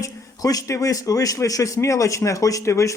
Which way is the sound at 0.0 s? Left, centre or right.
Left.